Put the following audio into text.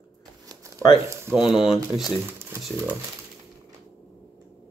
Right, going on. Let me see. Let me see what else.